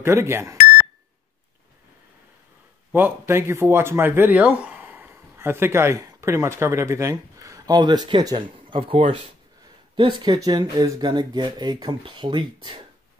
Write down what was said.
Good again. Well, thank you for watching my video. I think I pretty much covered everything. Oh, this kitchen, of course. This kitchen is going to get a complete